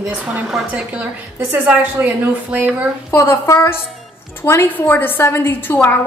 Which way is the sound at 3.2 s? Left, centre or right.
Left.